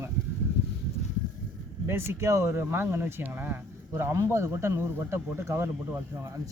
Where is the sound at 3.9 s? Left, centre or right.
Right.